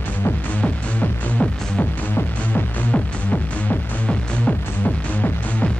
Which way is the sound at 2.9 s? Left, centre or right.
Left.